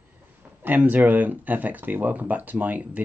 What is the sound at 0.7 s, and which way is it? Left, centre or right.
Speech, right.